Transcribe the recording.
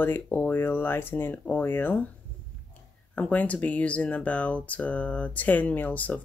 Body oil, lightening oil. I'm going to be using about 10 mils of